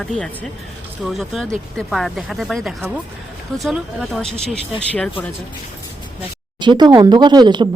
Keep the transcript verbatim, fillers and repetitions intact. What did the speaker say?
আছে, তো যতটা দেখতে পা দেখাতে পারি দেখাবো। তো চলো, এবার তোমার সাথে সেটা শেয়ার করা যাক। যেহেতু অন্ধকার হয়ে গেছিলো।